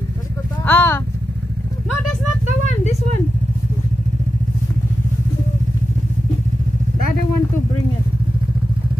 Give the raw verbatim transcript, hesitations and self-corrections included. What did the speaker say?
Ah. No, that's not the one. This one. The other one to bring it.